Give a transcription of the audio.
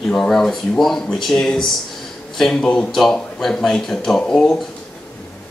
URL if you want, which is thimble.webmaker.org.